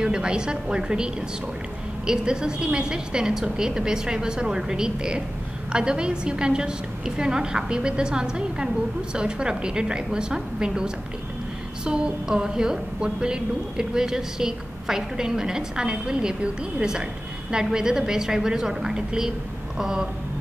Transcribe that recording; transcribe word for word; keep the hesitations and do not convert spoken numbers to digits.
Your device are already installed. If this is the message, then it's okay, the best drivers are already there. Otherwise, you can just, if you're not happy with this answer, you can go to search for updated drivers on Windows Update. So, uh, here, what will it do? It will just take five to ten minutes and it will give you the result that whether the best driver is automatically uh,